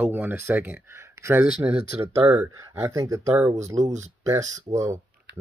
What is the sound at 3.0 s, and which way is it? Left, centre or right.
Speech, right.